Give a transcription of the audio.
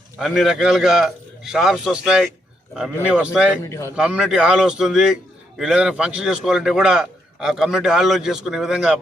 అన్ని రకాలుగా షాప్స్ వస్తాయి, అన్ని వస్తాయి. కమ్యూనిటీ హాల్ వస్తుంది. వీళ్ళు ఏదైనా ఫంక్షన్ చేసుకోవాలంటే కూడా ఆ కమ్యూనిటీ హాల్లో చేసుకునే విధంగా.